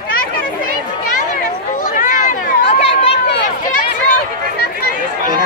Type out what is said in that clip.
Guys gotta sing together and pull together. Okay, Becky, stand still because that's how you.